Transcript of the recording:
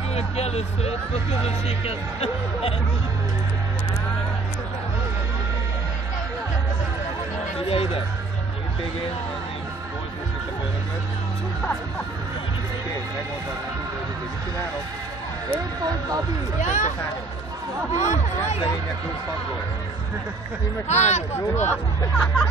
Jön ki először a közönséghez. Figyelj ide! Hétvégén ennyi volt mint a főnököd. Oké, megmondtam nekünk, hogy mit csinálok. Én pont, Szabi! Összehányok. Szegények plusz 6 gól. Én meg hányok, jó van?